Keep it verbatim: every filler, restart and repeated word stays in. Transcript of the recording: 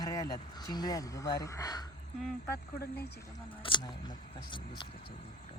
अरे आल्यात चिंगळे आहेत ग बारीक. हम्म, पात खुडून न्यायची का बनवायला? नाही, नको, कशाला दुसऱ्याच्या.